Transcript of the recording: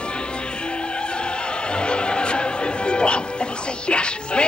Let me see. Yes.